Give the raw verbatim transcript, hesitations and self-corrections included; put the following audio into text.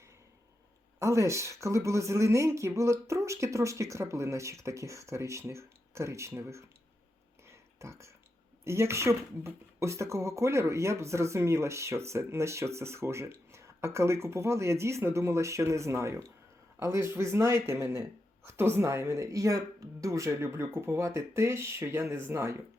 Але ж, коли було зелененьке, було трошки-трошки краплиночок таких коричневих. коричневих. Так. І якщо б ось такого кольору, я б зрозуміла, що це, на що це схоже. А коли купувала, я дійсно думала, що не знаю. Але ж ви знаєте мене, хто знає мене, і я дуже люблю купувати те, що я не знаю.